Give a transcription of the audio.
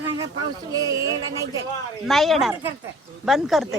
पाऊस यायला नाही देत. नाही येणार. बंद करतं. बंद करते.